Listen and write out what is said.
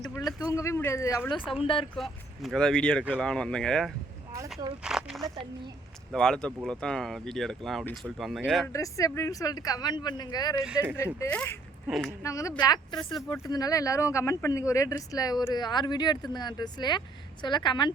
ஃபுல்லாக தூங்கவே முடியாது, அவ்வளோ சவுண்டாக இருக்கும். இங்கே தான் வீடியோ எடுக்கலாம்னு வந்தேங்க. வாழைத்தோப்பு ஃபுல்லாக தண்ணி. இந்த வாழைத்தோப்புக்குள்ளே தான் வீடியோ எடுக்கலாம் அப்படின்னு சொல்லிட்டு வந்தேங்க. என்னோட ட்ரெஸ் எப்படின்னு சொல்லிட்டு கமெண்ட் பண்ணுங்க. Red and red. நாங்கள் வந்து பிளாக் ட்ரெஸ்ஸில் போட்டிருந்தனால எல்லாரும் கமெண்ட் பண்ணுங்க. ஒரே ட்ரெஸ்ஸில் ஒரு 6 வீடியோ எடுத்திருந்தாங்க அந்த ட்ரெஸ்லேயே. ஸோ எல்லாம் கமெண்ட்.